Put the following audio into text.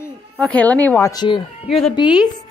Okay, let me watch you. You're the beast?